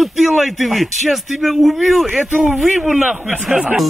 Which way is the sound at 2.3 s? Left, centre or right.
Right.